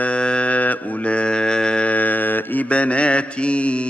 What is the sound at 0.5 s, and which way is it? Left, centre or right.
Mantra, left.